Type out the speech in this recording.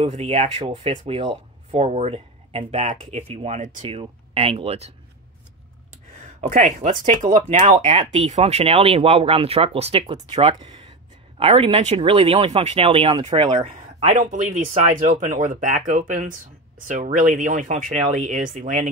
Move the actual fifth wheel forward and back if you wanted to angle it. Okay, let's take a look now at the functionality, and while we're on the truck, we'll stick with the truck. I already mentioned really the only functionality on the trailer. I don't believe these sides open or the back opens, so really the only functionality is the landing.